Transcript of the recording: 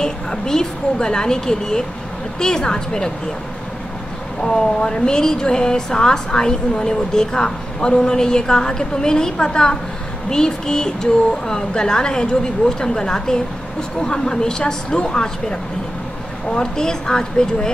Beef को गलाने के लिए तेज़ आंच पे रख दिया और मेरी जो है सास आई, उन्होंने वो देखा और उन्होंने ये कहा कि तुम्हें नहीं पता बीफ की जो गलाना है, जो भी गोश्त हम गलाते हैं उसको हम हमेशा स्लो आंच पे रखते हैं और तेज़ आंच पे जो है।